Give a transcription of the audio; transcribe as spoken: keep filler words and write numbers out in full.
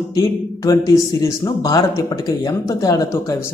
T twenty సిరీస్ను భారత్ ఇప్పటికే ఎంత తేడాతో కైవసం?